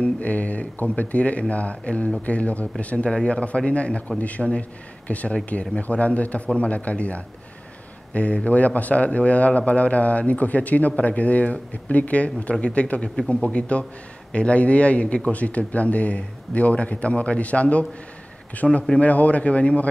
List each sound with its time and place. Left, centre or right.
0.0 s speech: left